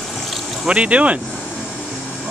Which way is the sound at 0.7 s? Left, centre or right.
Right.